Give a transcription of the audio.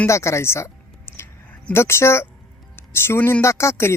निंदा करायचा. दक्ष शिवनिंदा का करीत?